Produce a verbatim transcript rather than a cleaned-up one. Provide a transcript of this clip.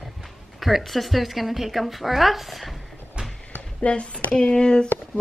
Kurt's sister's gonna take them for us. This is